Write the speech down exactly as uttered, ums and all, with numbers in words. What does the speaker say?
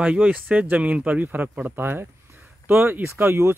भाइयों इससे ज़मीन पर भी फ़र्क पड़ता है, तो इसका यूज़।